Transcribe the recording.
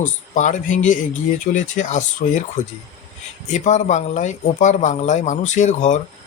পাড় ভেঙে এগিয়ে চলেছে আশ্রয়ের খোঁজে। এপার বাংলায় ওপার বাংলায় মানুষের ঘর।